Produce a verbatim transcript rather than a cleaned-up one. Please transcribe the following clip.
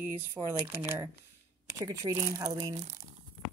Use for like when you're trick-or-treating, Halloween.